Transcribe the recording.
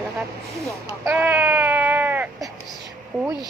นะครับ อุ้ย